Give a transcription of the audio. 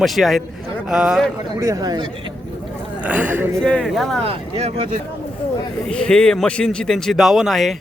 म्हशी आहेत. हे मशीनची त्यांची दावण आहे.